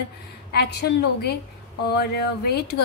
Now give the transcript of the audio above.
Action लोगे और wait.